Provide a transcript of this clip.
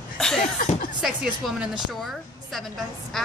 6, sexiest woman in the shore. 7, best